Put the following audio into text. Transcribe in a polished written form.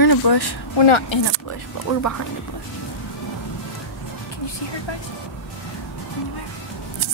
We're in a bush. We're not in a bush, but we're behind a bush. Can you see her, guys? Anywhere?